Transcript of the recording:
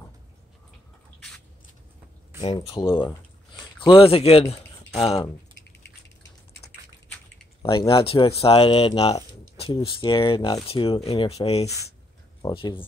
And Kalua. Kalua's a good, like, not too excited, not too scared, not too in your face. Well, she's